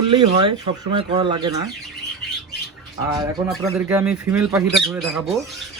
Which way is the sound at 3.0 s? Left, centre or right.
Centre.